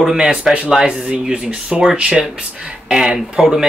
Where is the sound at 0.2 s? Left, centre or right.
Right.